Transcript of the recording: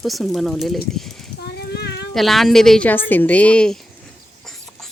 पासून बनवलेलं आहे ते. त्याला अंडे द्यायचे असतील रे.